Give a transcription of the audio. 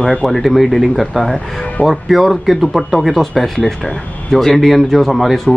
है क्वालिटी में ही डीलिंग करता है और प्योर के दुपट्टों के तो स्पेशलिस्ट है। जो इंडियन जो हमारे सूट।